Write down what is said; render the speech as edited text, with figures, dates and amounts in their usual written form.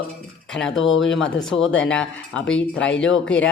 ഘനതോ V Madhusudana അപി.